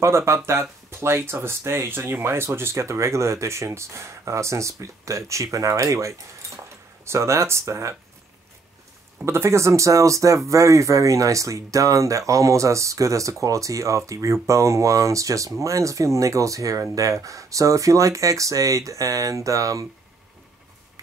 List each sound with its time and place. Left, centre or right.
0.0 s speech: right
9.2 s speech: right